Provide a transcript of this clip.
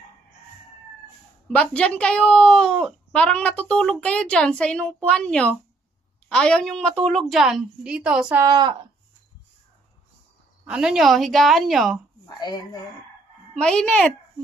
Ba't dyan kayo, parang natutulog kayo dyan sa inuupuan nyo? Ayaw nyong matulog dyan, dito sa, ano nyo, higaan nyo. Mainit. Mainit.